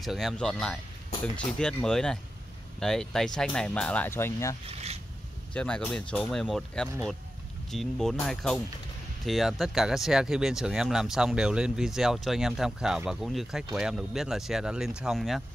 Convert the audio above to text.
Xưởng em dọn lại từng chi tiết mới này. Đấy, tay sách này mạ lại cho anh nhá. Chiếc này có biển số 11F19420. Thì tất cả các xe khi bên xưởng em làm xong đều lên video cho anh em tham khảo và cũng như khách của em được biết là xe đã lên xong nhá.